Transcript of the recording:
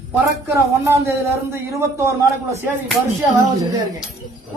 பிறக்கிற 1ஆம் தேதியில இருந்து 21 நாளைக்குள்ள சேதி வரிசையா வர வச்சுட்டே இருக்கேன்.